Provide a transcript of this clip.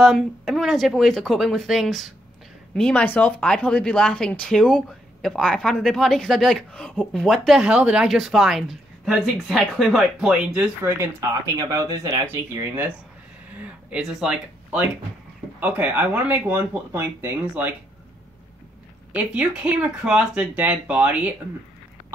Everyone has different ways of coping with things. Me, myself, I'd probably be laughing too if I found a dead body, because I'd be like, what the hell did I just find? That's exactly my point. Just freaking talking about this and actually hearing this. It's just like, okay, I want to make one point things, like, if you came across a dead body,